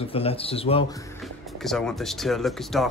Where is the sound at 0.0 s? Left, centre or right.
Left.